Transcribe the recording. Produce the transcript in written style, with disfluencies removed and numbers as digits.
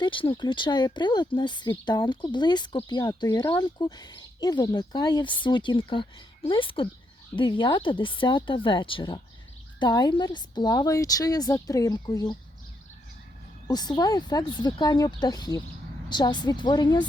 Автоматично включає прилад на світанку близько 5 ранку і вимикає в сутінках близько 9-10 вечора. Таймер з плаваючою затримкою. Усуває ефект звикання птахів. Час відтворення.